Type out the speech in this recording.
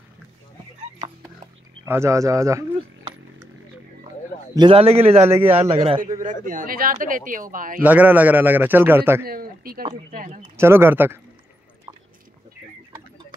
आजा आजा आजा, ले जा लेगी, ले जा लेगी यार, लग रहा है। ले जा तो लेती है वो बाहर। लग रहा, लग रहा, लग रहा। चल घर तक। टीका छुटता है ना। चलो घर तक।